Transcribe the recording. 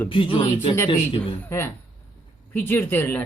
Bunun Pici oluyor, bektaş içinde büyüdük. gibi. He. Picir derler.